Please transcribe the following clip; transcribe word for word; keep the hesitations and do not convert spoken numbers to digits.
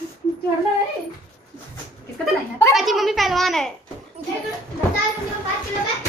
छोड़ना है। किसका तो नहीं है। अच्छी मम्मी पहलवान है।